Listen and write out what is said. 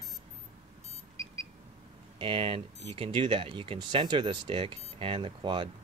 And you can do that. You can center the stick and the quad.